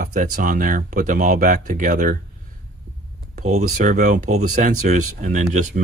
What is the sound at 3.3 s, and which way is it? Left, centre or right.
Speech, right.